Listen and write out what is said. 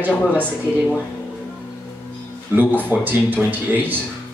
Bajja kuba basekererwa. Luke 14:28.